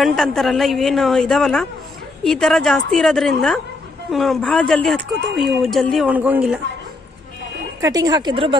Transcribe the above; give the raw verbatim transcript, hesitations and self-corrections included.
ಗಂಟು ಅಂತಾರಲ್ಲ, ಇವೇನು ಇದಾವಲ್ಲ, ಈ ಥರ ಜಾಸ್ತಿ ಇರೋದ್ರಿಂದ ಭಾಳ ಜಲ್ದಿ ಹತ್ಕೋತಾವೆ ಇವು, ಜಲ್ದಿ ಒಣಗೋಂಗಿಲ್ಲ. ಕಟಿಂಗ್ ಹಾಕಿದ್ರು.